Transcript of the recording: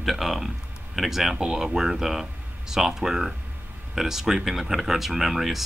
An example of where the software that is scraping the credit cards from memory is